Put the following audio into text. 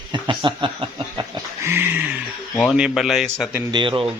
Mao ni balay sa tindero og.